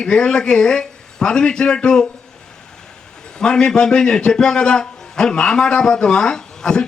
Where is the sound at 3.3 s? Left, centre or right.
Centre.